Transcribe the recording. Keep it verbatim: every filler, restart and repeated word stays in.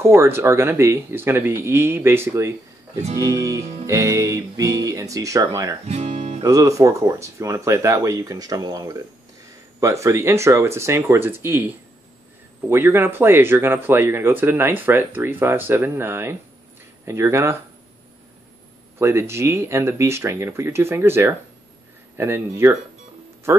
Chords are gonna be, it's gonna be E, basically, it's E, A, B, and C sharp minor. Those are the four chords. If you wanna play it that way, you can strum along with it. But for the intro, it's the same chords, it's E. But what you're gonna play is you're gonna play, you're gonna go to the ninth fret, three, five, seven, nine, and you're gonna play the G and the B string. You're gonna put your two fingers there, and then your first